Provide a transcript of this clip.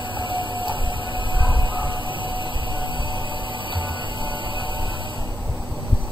(no speech)